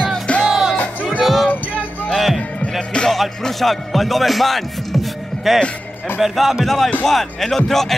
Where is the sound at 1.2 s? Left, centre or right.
Centre.